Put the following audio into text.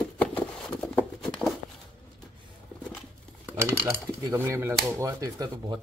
और ये प्लास्टिक के गमले में लगा हुआ है तो इसका तो बहुत।